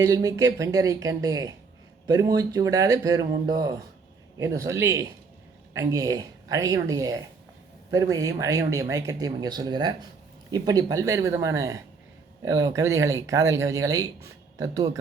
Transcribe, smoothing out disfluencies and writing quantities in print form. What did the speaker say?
மிக்க பெண்டரை கண்டு பெருமூச்சு விடாத பேரும் உண்டோ என்று சொல்லி அங்கே அழகினுடைய பெருமையையும் அழகினுடைய மயக்கத்தையும் இங்கே சொல்கிறார். இப்படி பல்வேறு விதமான கவிதைகளை, காதல் கவிதைகளை, தத்துவ.